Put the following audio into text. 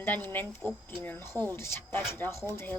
단단히 맨 꼭 끼는 hold 잡다 쥐다 hold held.